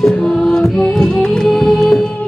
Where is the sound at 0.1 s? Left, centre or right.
Centre.